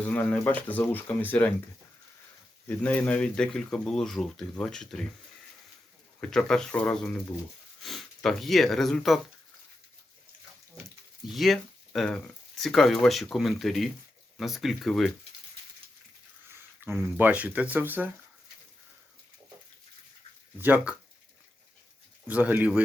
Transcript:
Зональної, бачите, за вушками сіреньке. Від неї навіть декілька було жовтих, два чи три. Хоча першого разу не було. Так, є результат. Є цікаві ваші коментарі, наскільки ви бачите це все. Як взагалі ви.